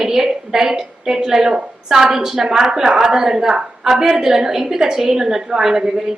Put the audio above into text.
Intermediate, diet, టెట్లలో సాధించిన మార్కుల ఆధారంగా అభ్యర్థులను ఎంపిక చేయనున్నట్లు ఆయన వివరించారు.